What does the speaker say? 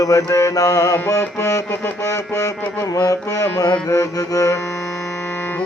वदना प प प प प प प प म प म ग ग ग.